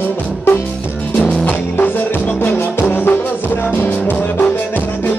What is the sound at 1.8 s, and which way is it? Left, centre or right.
Music, left.